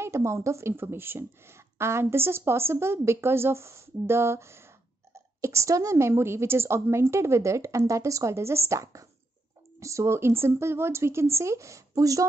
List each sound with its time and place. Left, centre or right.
0.0 s a woman's voice: right